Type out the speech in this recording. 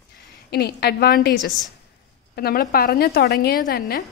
ഇനി അഡ്വാൻറ്റേജസ്. ഇപ്പം നമ്മൾ പറഞ്ഞു തുടങ്ങിയത് തന്നെ.